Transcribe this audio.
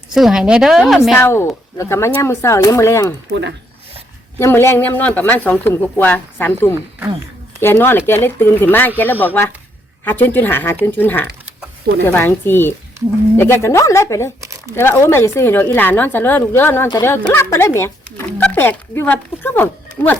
ซื้อให้แน่เด้อ ยามมื้อ แม่ เช้าแล้วก็มายามมื้อเช้ายามมื้อแลง พูดอ่ะ ยามมื้อแลงยามนอนประมาณ2 ทุ่มกว่าๆ3 ทุ่ม อืม แกนอนแล้วแกเลยตื่นขึ้นมาแกเลยบอกว่า50.5 50.5 พูด แกว่าจังซี่แล้วแกก็นอนเลยไปเลยแต่ว่าโอ้แม่จะซื้อให้ดอกอีหลานนอนซะเด้อลูกเด้อนอนซะเด้อก็หลับไปเลยแม่ก็แปลกอยู่ว่าเขาบอกงวด